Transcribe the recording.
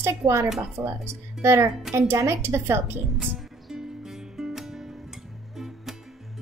Water buffaloes that are endemic to the Philippines.